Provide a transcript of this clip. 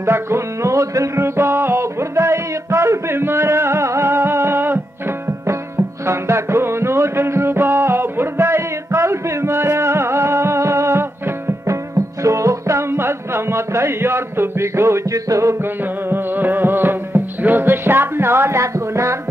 خنده کن و دلربا برده ای قلب مرا، خنده کن و دلربا برده ای قلب مرا. سوختم از غمت یار تو بگو چطور کنم. روز و شب ناله کنم.